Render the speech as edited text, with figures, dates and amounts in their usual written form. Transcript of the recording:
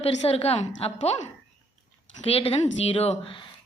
பெருசாக இருக்கா? அப்போது greater than 0.